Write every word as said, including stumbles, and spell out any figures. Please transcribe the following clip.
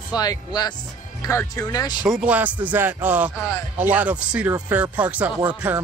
It's like less cartoonish. Boo Blast is at uh, uh, a lot of Cedar Fair parks that uh-huh. were Paramount.